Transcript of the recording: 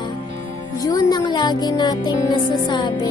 Yun ang lagi nating nasasabi.